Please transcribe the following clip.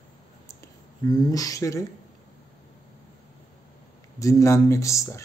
Müşteri dinlenmek ister.